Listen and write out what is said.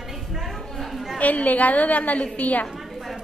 El legado de Andalucía.